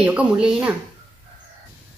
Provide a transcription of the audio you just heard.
Yuav koj mus li na.